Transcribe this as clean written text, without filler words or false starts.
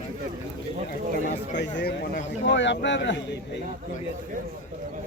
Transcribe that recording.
একটা মাছ পাইছে মনে হয়। ওই আপনার।